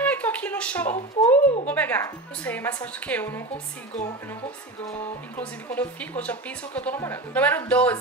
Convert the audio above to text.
Ai, tô aqui no show, vou pegar. Não sei, é mais forte do que eu, não consigo, eu não consigo. Inclusive, quando eu fico, eu já penso que eu tô namorando. Número 12.